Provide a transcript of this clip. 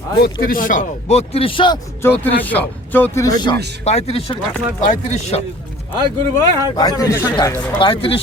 3200, 3200, 3400, 3400, 3500 টাকা, 3500, 3500 টাকা, 35।